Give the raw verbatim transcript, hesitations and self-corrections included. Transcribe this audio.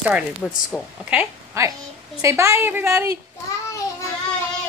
Started with school, okay? All right. Say bye, everybody. Bye.